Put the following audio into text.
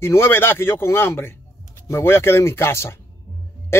Y no es verdad que yo con hambre me voy a quedar en mi casa.